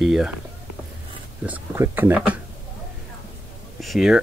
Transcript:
This quick connect here.